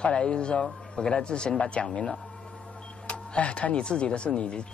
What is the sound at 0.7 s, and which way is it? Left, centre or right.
Speech, centre.